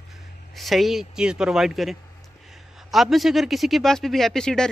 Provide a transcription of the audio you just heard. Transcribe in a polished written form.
सही चीज़ प्रोवाइड करें। आप में से अगर किसी के पास भी हैप्पी सीडर।